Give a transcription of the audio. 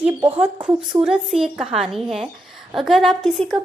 ये बहुत खूबसूरत सी एक कहानी है। अगर आप किसी का